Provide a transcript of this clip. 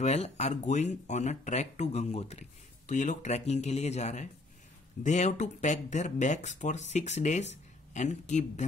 12 are going on a trek to Gangotri. तो ये लोग trekking के लिए जा रहे हैं। They have to pack their bags for 6 days and keep them.